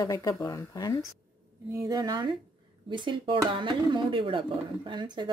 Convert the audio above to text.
வைக்க போகிறேன் ஃப்ரெண்ட்ஸ். இதை நான் விசில் போடாமல் மூடி விட போகிறேன் ஃப்ரெண்ட்ஸ். இதை.